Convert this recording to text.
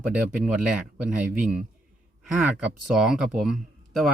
ประเดิมเป็นงวดแรกเพิ่นให้วิ่ง 5 กับ 2 ครับผม แต่ว่า